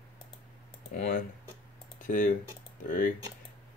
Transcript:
1, 2, 3.